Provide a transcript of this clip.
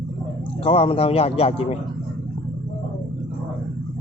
เขาว่ามันทำยากยากจริงไหม